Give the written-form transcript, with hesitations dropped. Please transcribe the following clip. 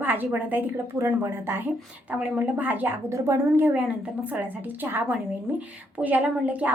भाजी बनत आहे, तिकडं पुरण बनत आहे. त्यामुळे म्हटलं भाजी अगोदर बनवून घेऊया, नंतर मग सगळ्यांसाठी चहा बनवेन मी. पूजाला म्हटलं की.